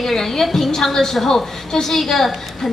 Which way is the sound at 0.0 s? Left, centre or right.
Centre.